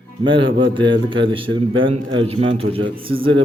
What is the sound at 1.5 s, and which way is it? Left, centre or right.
Speech, right.